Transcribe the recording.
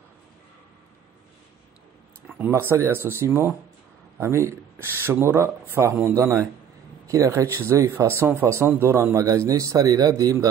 Мақсади асосии мо ҳами шуморо фаҳмонданай, ки рақаи чизои фасон фасон доранд магазинои сари ра диим.